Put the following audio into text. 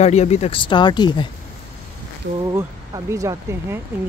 गाड़ी अभी तक स्टार्ट ही है, तो अभी जाते हैं।